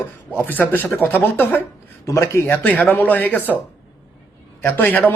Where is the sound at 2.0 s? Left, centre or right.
Left.